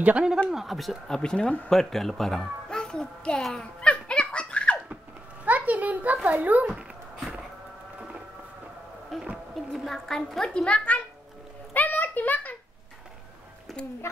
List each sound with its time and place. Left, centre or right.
0.0 s a child's voice: right
0.5 s speech: centre
3.9 s giggle: centre
5.4 s a sound: right
6.2 s a child's voice: right
9.1 s a woman's voice: centre
10.5 s a child's voice: centre
11.7 s a sound: left
13.7 s music: centre
14.0 s a woman's voice: left